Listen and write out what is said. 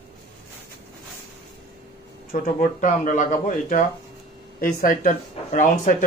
ছোট বোর্ডটা আমরা লাগাবো। এটা এই সাইডটা রাউন্ড সাইডটা।